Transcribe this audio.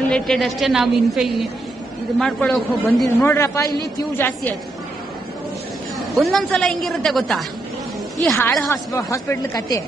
Related ಅಷ್ಟೇ ನಾವು ಇದು ಮಾಡ್ಕೊಳ್ಳೋಕೆ ಬಂದಿದ್ವಿ. ನೋಡ್ರಪ್ಪ, ಇಲ್ಲಿ ಕ್ಯೂ ಜಾಸ್ತಿ ಆಯ್ತು. ಒಂದೊಂದ್ಸಲ ಹಿಂಗಿರುತ್ತೆ ಗೊತ್ತಾ ಈ ಹಾಳು ಹಾಸ್ಪಿಟ್ಲ್ ಕತೆ.